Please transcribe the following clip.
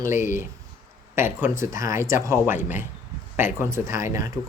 เล8คนสุดท้ายจะพอไหวไหม8คนสุดท้ายนะทุก